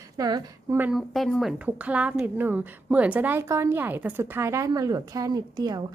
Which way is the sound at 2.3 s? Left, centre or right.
Right.